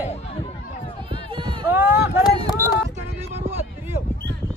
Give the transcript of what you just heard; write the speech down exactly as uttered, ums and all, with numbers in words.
О, хорошо! Стороны ворот, Кирилл!